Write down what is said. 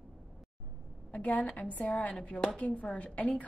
Again, I'm Sarah, and if you're looking for any